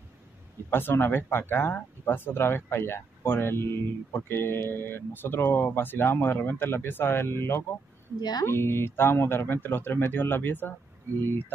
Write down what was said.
Y pasa una vez para acá y pasa otra vez para allá. Porque nosotros vacilábamos de repente en la pieza del loco ¿Ya? y estábamos de repente los tres metidos en la pieza y.